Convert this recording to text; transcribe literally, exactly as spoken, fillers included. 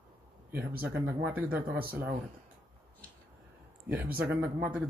يحبسك أنك ما تقدر تغسل عورتك، يحبسك أنك ما تقدر.